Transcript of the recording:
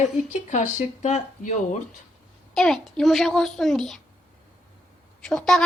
2 kaşık da yoğurt. Evet, yumuşak olsun diye. Çok da.